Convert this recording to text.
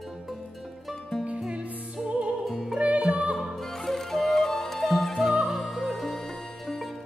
Quels sont brillants.